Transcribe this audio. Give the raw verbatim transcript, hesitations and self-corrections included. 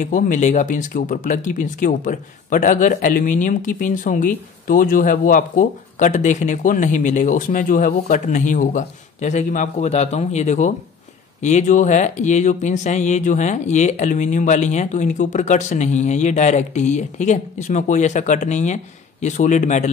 को मिलेगा पिंस के ऊपर, प्लग की पिंस के ऊपर। बट अगर एल्यूमिनियम की पिंस होंगी तो जो है वो आपको कट देखने को नहीं मिलेगा, उसमें जो है वो कट नहीं होगा। जैसे कि मैं आपको बताता हूँ, ये देखो, ये जो है, ये जो पिंस हैं, ये जो हैं ये एल्यूमिनियम वाली हैं, तो इनके ऊपर कट्स नहीं है, ये डायरेक्ट ही है, ठीक है, इसमें कोई ऐसा कट नहीं है, ये सॉलिड मेटल।